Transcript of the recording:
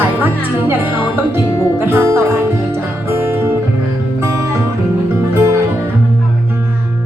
ายมักจีนอย่างเฮาต้องกิ๋นหมูกระทะเต้าอั้นนะเจ้า